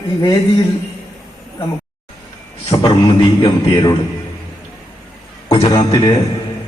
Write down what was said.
ഈ വേദിയിൽ നമുക്ക് സബർമതി എന്ന പേരോട് ഗുജറാത്തിലെ.